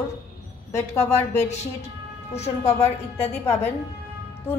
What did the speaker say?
Bed cover, bedsheet, cushion cover ইত্যাদি পাবেন।